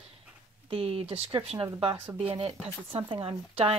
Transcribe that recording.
The description of the box will be in it because it's something I'm dying